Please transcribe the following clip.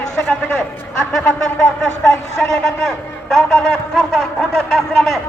সেখান থেকে আক্রমণ তৈরি করার চেষ্টায় সারিয়াকান্দি ডাউনালে দুর্বল খুঁটে ম্যাচ নামে।